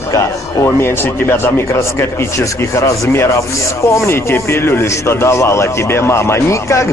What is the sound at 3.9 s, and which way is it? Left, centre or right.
A man's voice, left.